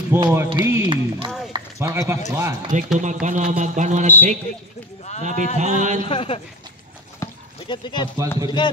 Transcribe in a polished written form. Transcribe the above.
4-3. Para kay Pascual. Check to Magbanua, Magbanua nag-pick. Nabitawan. Pascual dribbling.